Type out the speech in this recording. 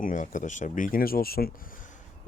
Olmuyor arkadaşlar. Bilginiz olsun.